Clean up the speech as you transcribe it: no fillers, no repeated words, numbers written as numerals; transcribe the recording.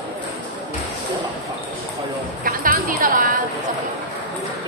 簡單啲得啦。